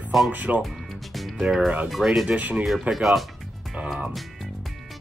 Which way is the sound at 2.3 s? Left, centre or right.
Right.